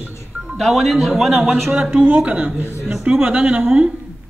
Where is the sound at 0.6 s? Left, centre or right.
Centre.